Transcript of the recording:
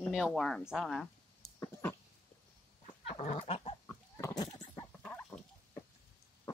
Mealworms. I don't know.